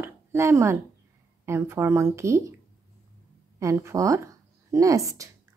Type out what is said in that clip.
lemon. M for monkey. N for nest.